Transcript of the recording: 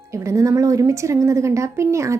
ഇവിടെ നിന്ന് നമ്മൾ ഒരുമിച്ചിറങ്ങുന്നത് കണ്ടാൽ പിന്നെ ആ